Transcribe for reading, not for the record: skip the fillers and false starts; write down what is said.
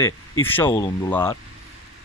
ifşa olundular.